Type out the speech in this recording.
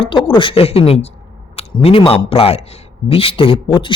তো কোনো শেষই নেই। মিনিমাম প্রায় 20 থেকে 25।